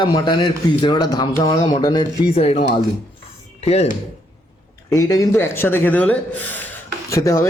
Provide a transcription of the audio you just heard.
মাটনের পিস, এরকম একটা ধামসা মার্কা মাটনের পিস আর এরকম আলু, ঠিক আছে? এইটা কিন্তু একসাথে খেতে হলে খেতে হবে।